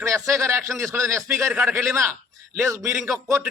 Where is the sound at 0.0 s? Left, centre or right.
Right.